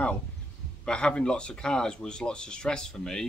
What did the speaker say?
But having lots of cars was lots of stress for me.